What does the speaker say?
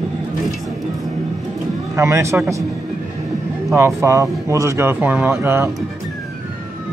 How many seconds? Oh, 5. We'll just go for him like that.